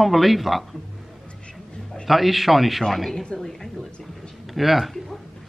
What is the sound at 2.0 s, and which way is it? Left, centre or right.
Speech, centre.